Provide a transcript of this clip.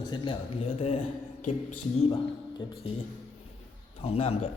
เสร็จแล้วเหลือแต่เก็บสีบ่เก็บสี ห้องน้ำก็